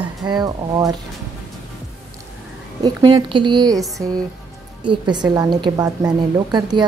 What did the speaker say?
है और 1 मिनट के लिए इसे एक विसल आने के बाद मैंने लो कर दिया।